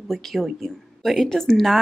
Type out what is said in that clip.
Would kill you. But it does not